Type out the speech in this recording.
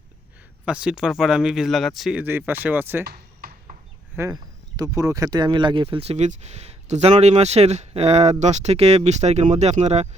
5 fit পর পর আমি বীজ লাগাচ্ছি। এই যে এই পাশেও আছে। হ্যাঁ, তো পুরো ক্ষেতে আমি লাগিয়ে ফেলছি বীজ। তো জানুয়ারি মাসের 10 থেকে 20 তারিখের মধ্যে আপনারা